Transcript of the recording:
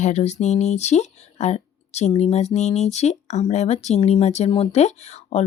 ঢ্যাঁড়স নিয়ে নিয়েছি আর চিংড়ি মাছ নিয়ে নিয়েছি। আমরা এবার চিংড়ি মাছের মধ্যে অল্প।